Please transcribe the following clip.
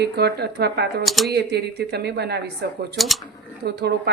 ઘટ અથવા પાતળો જોઈએ તે રીતે તમે બનાવી શકો છો. તો થોડો.